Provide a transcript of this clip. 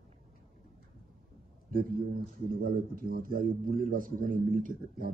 Depi yo rantre, nou pral wè kote yo rantre a, yo boule l paske yo konnen militè k la.